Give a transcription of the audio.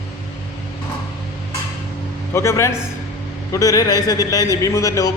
Okay friends, చూడుర్రి rice అయితే ఇట్లా అయింది. మీ ముందరనే.